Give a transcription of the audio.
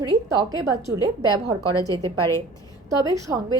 ত্বকে বা চুলে ব্যবহার করা যেতে পারে। তবে।